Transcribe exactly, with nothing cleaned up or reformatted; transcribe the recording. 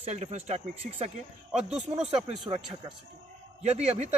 Self defence technique सीख सकें और दुश्मनों से अपनी सुरक्षा कर सकें। यदि अभी तक।